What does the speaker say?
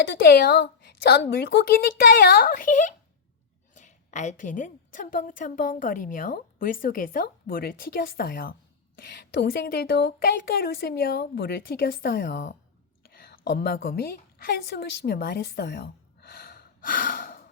돼요. 전 물고기니까요. 알피는 첨벙첨벙거리며 물속에서 물을 튀겼어요. 동생들도 깔깔 웃으며 물을 튀겼어요. 엄마 곰이 한숨을 쉬며 말했어요.